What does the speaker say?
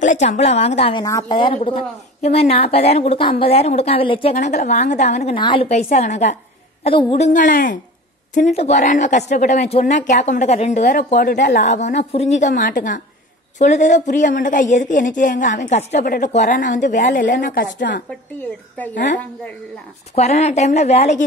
சம்பளம் வாங்குதான் அவன் 40,000 கொடுக்கான், இவன் 40,000 கொடுக்கான், 50,000 கொடுக்கான், அவன் லட்சக்கணக்கில் வாங்குதான். அவனுக்கு 4 பைசா கணக்கா. அதை விடுங்களேன், தின்னுட்டு போறான்னு கஷ்டப்பட்டவன் சொன்னா கேட்க மாட்டேக்கா. 2 பேரை போட்டுட்டா லாபம்னா புரிஞ்சிக்க மாட்டுக்கான். சொல்லுறதோ புரிய மாட்டேக்கா. எதுக்கு என்ன செய்யாங்க, அவன் கஷ்டப்பட்டுட்டு கொரோனா வந்து வேலை இல்லைன்னா கஷ்டம். கொரோனா டைம்ல வேலைக்கு.